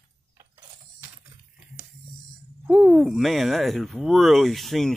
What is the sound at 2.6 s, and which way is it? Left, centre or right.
Speech, centre.